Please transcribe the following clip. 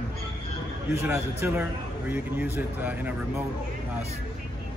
Use it as a tiller, or you can use it in a remote.